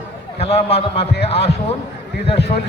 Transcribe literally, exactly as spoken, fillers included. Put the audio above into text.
খেলার মাঠে আসুন, নিজেদের শরীর।